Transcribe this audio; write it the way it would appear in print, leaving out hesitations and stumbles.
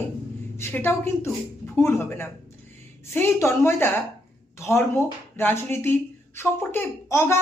সেটাও কিন্তু ভুল হবে না। সেই তন্ময়দা ধর্ম, রাজনীতি সম্পর্কে অগাধ।